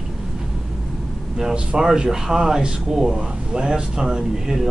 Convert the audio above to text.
Now, as far as your high score, last time you hit it.